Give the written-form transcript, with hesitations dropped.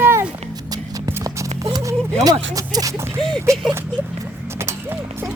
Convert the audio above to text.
Yamaç.